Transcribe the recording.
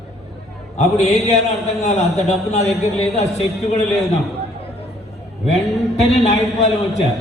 అప్పుడు ఏం చేయాలో అర్థం కాదు, అంత డబ్బు నా దగ్గర లేదు, ఆ శక్తి కూడా లేదు నాకు. వెంటనే నాయుడుపాలెం వచ్చా.